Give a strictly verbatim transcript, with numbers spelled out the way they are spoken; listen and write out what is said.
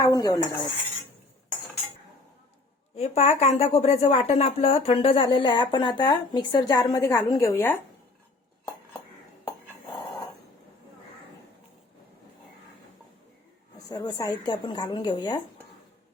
लावून घेणार आहोत. हे पहा, कांदा खोबऱ्याचं वाटण आपलं थंड झालेलं आहे. आपण आता मिक्सर जारमध्ये घालून घेऊया. सर्व साहित्य आपण घालून घेऊया.